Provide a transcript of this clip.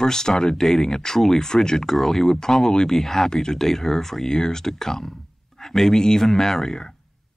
Started dating a truly frigid girl, he would probably be happy to date her for years to come, maybe even marry her.